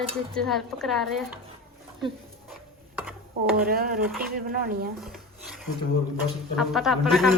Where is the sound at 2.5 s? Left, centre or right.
Centre.